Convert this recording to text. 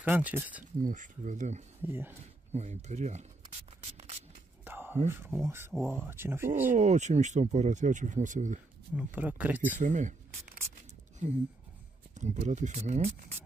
Can ce este? Nu știu, vedem. E. Nu, e imperial. Da, e frumos. Wow, ce n-o fi. Oh, ce mișto împărat. Ia ce frumos se vede. Un împărat creț. E femeie. Împărat e femeie, mă?